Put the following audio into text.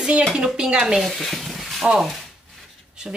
Aqui no pingamento, ó. Deixa eu ver.